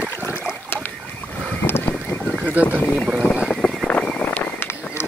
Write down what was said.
Когда там не брала.